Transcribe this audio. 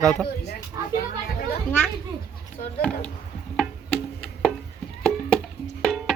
તો. ના.